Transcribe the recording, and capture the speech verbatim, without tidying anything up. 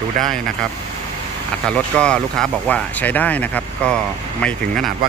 ดูได้นะครับ อรรถรสก็ลูกค้าบอกว่าใช้ได้นะครับ ก็ไม่ถึงขนาดว่า